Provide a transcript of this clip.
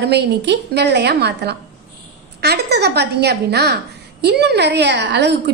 கருமை நீக்கி வெள்ளையா மாத்தலாம். அடுத்ததை பார்த்தீங்க அப்படின்னா இன்னும் நிறைய அழகு.